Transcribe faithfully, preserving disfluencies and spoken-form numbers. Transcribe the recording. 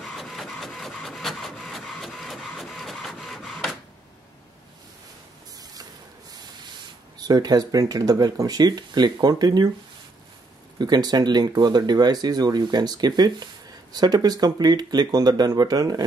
So it has printed the welcome sheet. Click continue. You can send link to other devices or you can skip it. Setup is complete. Click on the done button.